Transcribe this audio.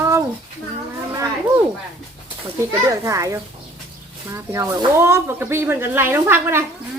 มา มา มา อู้ บางทีก็เดือกถ่ายอยู่ มาพี่น้องเอ้ย โอ้ ปกติเพิ่นก็ไหลลงพักมาได้